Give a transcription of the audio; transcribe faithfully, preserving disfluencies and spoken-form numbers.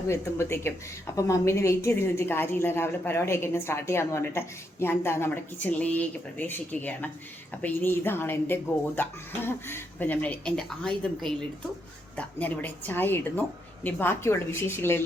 എത്തുമ്പോഴത്തേക്കും. അപ്പം മമ്മീനെ വെയിറ്റ് ചെയ്തിരുന്നിട്ട് കാര്യമില്ല, രാവിലെ പരിപാടിയൊക്കെ എന്നെ സ്റ്റാർട്ട് ചെയ്യാന്ന് പറഞ്ഞിട്ട് ഞാൻ ദാ നമ്മുടെ കിച്ചണിലേക്ക് പ്രവേശിക്കുകയാണ്. അപ്പോൾ ഇനി ഇതാണ് എന്റെ ഗോത. അപ്പം ഞാൻ എന്റെ ആയുധം കയ്യിലെടുത്തു. ദാ ഞാനിവിടെ ചായ ഇടുന്നു. ഇനി ബാക്കിയുള്ള വിശേഷങ്ങളെല്ലാം.